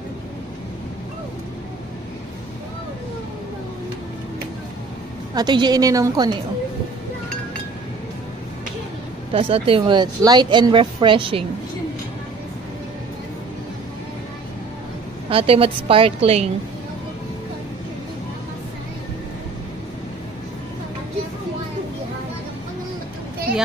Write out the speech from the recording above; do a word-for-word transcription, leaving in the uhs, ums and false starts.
Ate, di ininom ko ni oh. Tapos ate yung light and refreshing. Ate mat sparkling.